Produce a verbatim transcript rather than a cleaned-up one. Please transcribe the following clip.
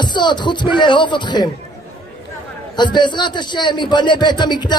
לעשות חוץ מלאהוב אתכם. אז בעזרת השם ייבנה בית המקדש.